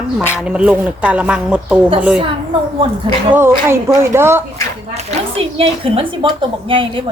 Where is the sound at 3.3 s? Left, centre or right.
Centre.